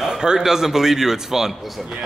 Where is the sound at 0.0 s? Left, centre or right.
Centre.